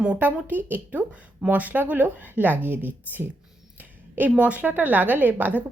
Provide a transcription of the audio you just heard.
মোটামুটি একটু মশলাগুলো লাগিয়ে দিচ্ছি। এই মশলাটা লাগালে বাঁধাকপি।